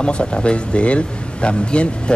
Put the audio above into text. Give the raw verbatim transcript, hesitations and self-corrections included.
A través de él también.